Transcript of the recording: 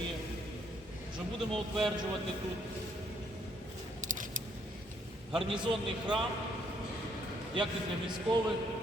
Що будемо утверджувати тут гарнізонний храм, як і для військових.